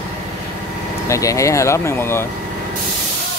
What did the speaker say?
Đang chạy hai lớp nè mọi người.